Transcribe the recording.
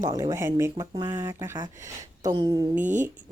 บอกเลยว่า handmade มากๆนะคะ ตรงนี้